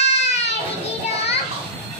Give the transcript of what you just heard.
Lagi dong.